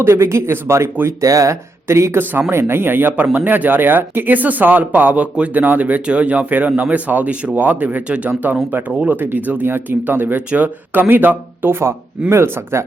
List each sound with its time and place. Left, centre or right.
0.0 s speech: right
1.2 s speech: right
2.5 s speech: right